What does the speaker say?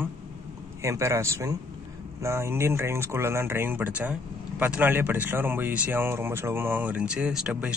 என் பேர் அஸ்வின். நான் Indian driving ஸ்கூலில் தான் டிரைவிங் படித்தேன். 10 நாள்லேயே படிச்சிட்டேன். ரொம்ப ஈஸியாகவும் ரொம்ப சுலபமாகவும் இருந்துச்சு. Step by